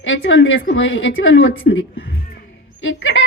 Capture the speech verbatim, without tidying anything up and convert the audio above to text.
H one తీసుకుపోయి H one వచ్చింది. ఇక్కడే.